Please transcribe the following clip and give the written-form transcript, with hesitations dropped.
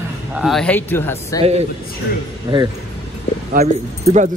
I hate to have said it, but it's true. Right here. We about to do